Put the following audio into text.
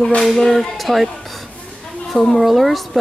Roller type foam rollers, but